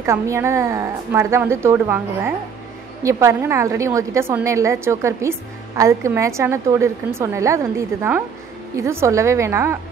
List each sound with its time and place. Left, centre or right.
0.0 s a woman's voice: centre